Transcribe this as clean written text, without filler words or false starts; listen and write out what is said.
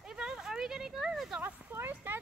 Hey, Mom, are we gonna go to the golf course?